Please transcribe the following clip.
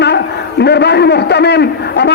নির্বাহী মুহতামিম।